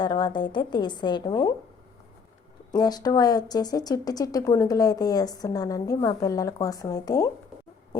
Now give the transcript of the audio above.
తర్వాత అయితే తీసేయడమే. నెక్స్ట్ వాయి వచ్చేసి చిట్టి చిట్టి పునుగులు అయితే వేస్తున్నానండి మా పిల్లల కోసం అయితే.